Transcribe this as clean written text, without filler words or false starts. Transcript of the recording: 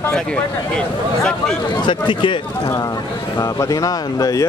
சக்தி K. பார்த்தீங்கன்னா இந்த